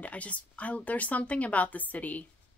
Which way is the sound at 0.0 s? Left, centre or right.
Left.